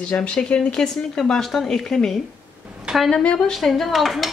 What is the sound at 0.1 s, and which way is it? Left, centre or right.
Speech, left.